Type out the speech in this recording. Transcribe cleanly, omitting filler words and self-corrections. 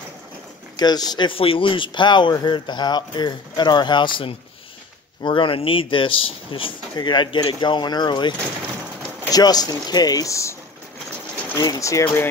Because if we lose power here at the house, here at our house, then we're going to need this. Just figured I'd get it going early, just in case. You can see everything.